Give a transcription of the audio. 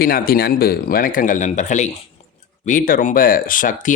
கோபிநாத்தின் அன்பு வணக்கங்கள் நண்பர்களே. வீட்டை ரொம்ப சக்தி.